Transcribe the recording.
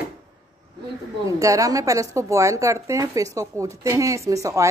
गरम है, पहले इसको बॉयल करते हैं, फिर इसको कूटते हैं, इसमें से ऑयल।